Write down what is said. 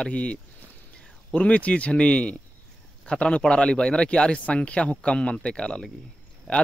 ही उर्मी चीज हनी खतरा नू पड़ारआ ली बा, एन्दरा कि आर ही संख्या हूँ कम मनते काला लगी। आर